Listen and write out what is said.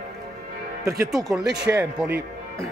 Perché tu con l'ex Empoli.